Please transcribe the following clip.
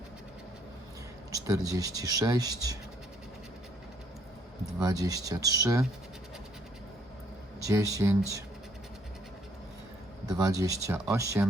46, 23, 10, 28.